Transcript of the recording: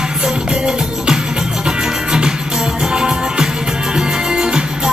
So blue.